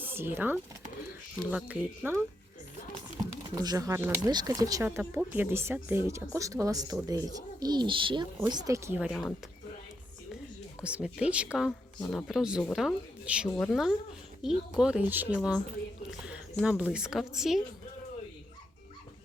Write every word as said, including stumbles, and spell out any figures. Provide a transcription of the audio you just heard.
Сіра, блакитна. Дуже гарна знижка, дівчата, по п'ятдесят дев'ять, а коштувала сто дев'ять. І ще ось такий варіант. Косметичка, вона прозора, чорна і коричнева. На блискавці.